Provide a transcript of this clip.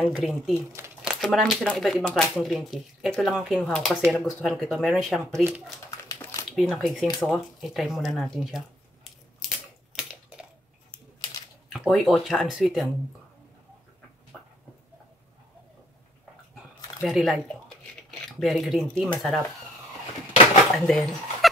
Green tea. So, marami silang iba't ibang klaseng green tea. Ito lang ang kinuha ko kasi nagustuhan ko ito. Meron siyang free ng casing. So, i-try muna natin siya. Oi Ocha unsweetened. Very light. Very green tea. Masarap. And then,